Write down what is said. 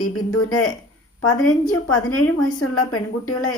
ഈ ബിന്ദുവിന്റെ 15-17 വയസ്സുള്ള പെൺകുട്ടികളെ.